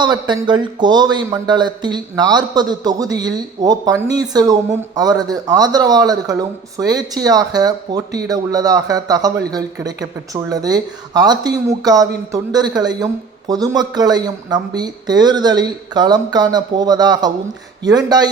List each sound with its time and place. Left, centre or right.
0.0 s speech: centre